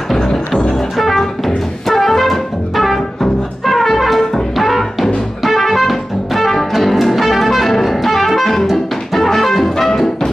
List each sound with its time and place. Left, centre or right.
0.9 s music: centre